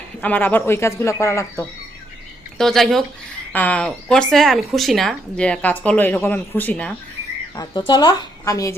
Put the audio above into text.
আমার আবার ওই কাজগুলো করা লাগতো। তো যাই হোক, করছে, আমি খুশি না যে কাজ করলো এরকম, আমি খুশি না। তো চলো আমি এই।